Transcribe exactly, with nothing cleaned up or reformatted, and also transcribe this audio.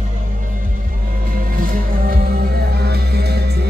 'Cause you know that I can't.